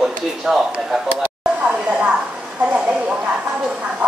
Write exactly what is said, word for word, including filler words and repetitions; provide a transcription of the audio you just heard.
คนชื่นชอบนะครับเพราะว่า ความมีระดับท่านยังได้มีโอกาสสร้างบุญทาง